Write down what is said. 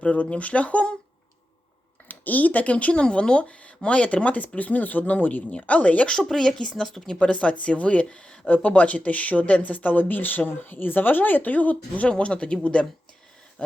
Природнім шляхом. І таким чином воно має триматись плюс-мінус в одному рівні. Але якщо при якійсь наступній пересадці ви побачите, що денце стало більшим і заважає, то його вже можна тоді буде.